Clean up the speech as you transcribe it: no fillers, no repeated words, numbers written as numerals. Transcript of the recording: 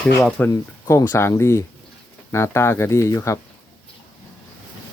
ถือว่าเพิ่นโครงสร้างดี หน้าตาก็ดีอยู่ครับ